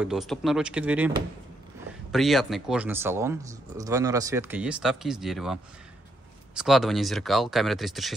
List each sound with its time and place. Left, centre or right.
0.0 s speech: centre